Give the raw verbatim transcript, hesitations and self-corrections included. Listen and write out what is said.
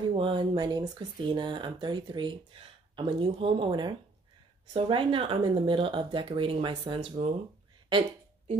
Everyone, my name is Christina. I'm thirty-three. I'm a new homeowner. So right now I'm in the middle of decorating my son's room. And you